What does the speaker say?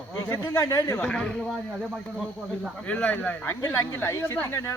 ಈಗ ಸಿದ್ಧಲಿಂಗಣ್ಣ ಹೇಳಿ. ಅದೇ ಮಾಡ್ಕೊಂಡು ಹೋಗ್ಬೇಕು ಅದಿಲ್ಲ. ಇಲ್ಲ ಇಲ್ಲ ಇಲ್ಲ. ಹಂಗಿಲ್ಲ ಹಂಗಿಲ್ಲ, ಈಗ ಸಿದ್ಧಲಿಂಗಣ್ಣ.